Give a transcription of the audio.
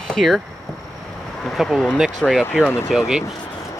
Here, a couple little nicks right up here on the tailgate.